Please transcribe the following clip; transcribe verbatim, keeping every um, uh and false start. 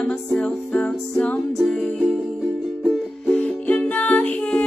Myself out someday. You're not here.